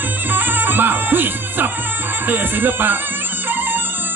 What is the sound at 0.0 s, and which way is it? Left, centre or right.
Music, right.